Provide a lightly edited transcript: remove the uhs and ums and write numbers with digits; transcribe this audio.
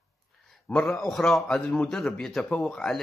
مرة أخرى هذا المدرب يتفوق على.